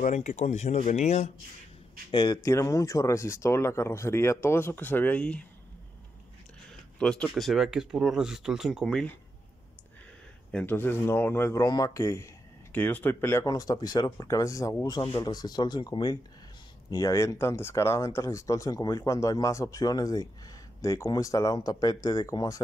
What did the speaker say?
Ver en qué condiciones venía. Tiene mucho resistol la carrocería. Todo eso que se ve ahí, todo esto que se ve aquí es puro resistol 5000. Entonces no es broma que yo estoy peleando con los tapiceros, porque a veces abusan del resistol 5000 y avientan descaradamente resistol 5000 cuando hay más opciones de cómo instalar un tapete, de cómo hacer.